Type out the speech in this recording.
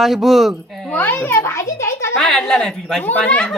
काय बघ. होय रे, भाजी द्यायला. काय आणला नाही तुझी भाजी? पाणी आणलं.